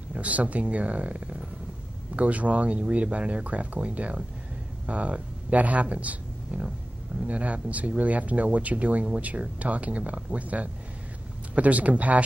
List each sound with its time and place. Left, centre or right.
0.1 s speech: right